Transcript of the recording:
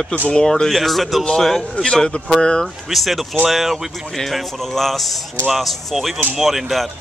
The Lord, yeah, said the Lord, said the prayer. We said the prayer. We prepare for the last four, even more than that.